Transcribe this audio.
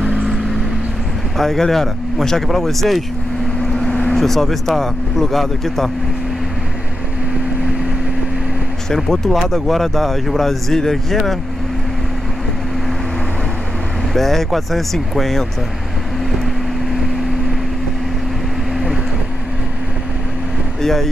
Aí, galera, vou mostrar aqui pra vocês. Deixa eu só ver se tá plugado aqui, tá. Está indo pro outro lado agora de Brasília aqui, né? BR-450. E aí